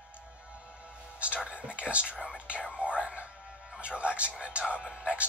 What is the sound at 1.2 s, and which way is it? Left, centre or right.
Music, right.